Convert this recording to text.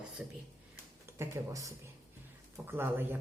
Собі. Таке ось собі. Поклала я.